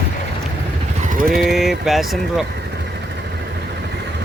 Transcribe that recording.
ഒരു passion pro.